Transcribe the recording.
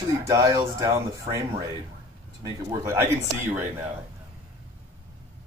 Dials down the frame rate to make it work. Like, I can see you right now.